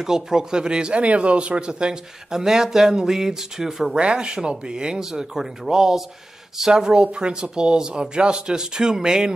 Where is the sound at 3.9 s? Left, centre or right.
Right.